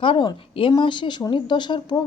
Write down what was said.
কারণ এ মাসে শনির দশার প্রভাব।